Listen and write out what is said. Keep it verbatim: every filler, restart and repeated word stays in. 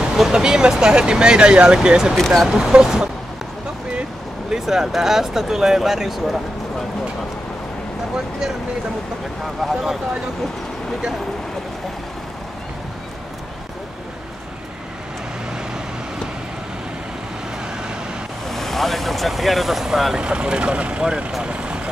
Mutta viimeistään heti meidän jälkeen se pitää tuolla. Sopii. Lisää tästä tulee värisuora. Sä voit viedä niitä, mutta sanotaan joku, mikähän nyt. Hallituksen tiedotuspäällikkö tuli tuonne portaalle.